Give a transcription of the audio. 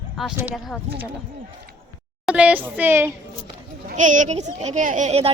আসলেই দেখা হচ্ছে, চলো। চলে এসছে। এই একে কিছু একে।